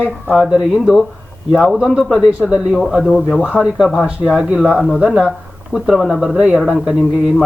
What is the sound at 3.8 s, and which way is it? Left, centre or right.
A man's voice, centre.